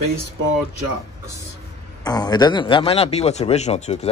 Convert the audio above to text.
Baseball Jocks. Oh, it doesn't. That might not be what's original to it, because